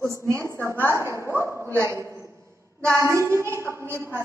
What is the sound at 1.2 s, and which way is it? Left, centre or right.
Speech, left.